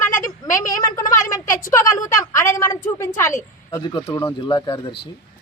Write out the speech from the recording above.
అన్నది మేము ఏమనుకున్నామో అది మేము తెచ్చుకోగలుగుతాం అనేది మనం చూపించాలి. కొత్తగూడెం జిల్లా కార్యదర్శి.